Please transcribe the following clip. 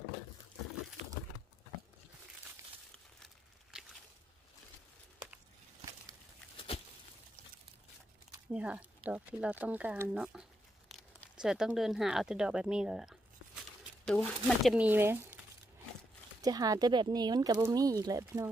นี่ค่ะ ดอกที่เราต้องการเนาะ จะต้องเดินหาเอาแต่ดอกแบบนี้แล้วล่ะ ดูว่ามันจะมีไหม จะหาแต่แบบนี้มันก็บ่มีอีกแหละพี่น้อง